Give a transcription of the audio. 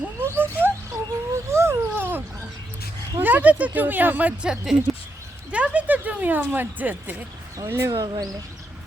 যাবে তো তুমি আমার সাথে, যাবে তো তুমি আমার সাথে। ওলে বাবালে।